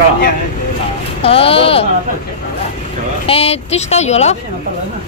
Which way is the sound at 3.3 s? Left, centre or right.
Centre.